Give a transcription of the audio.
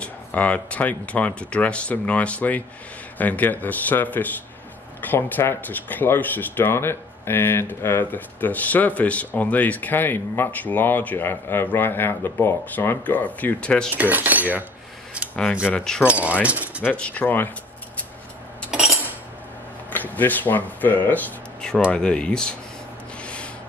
Taking time to dress them nicely and get the surface contact as close as darn it. And the surface on these came much larger right out of the box. So I've got a few test strips here. I'm going to try. Let's try this one first. Try these.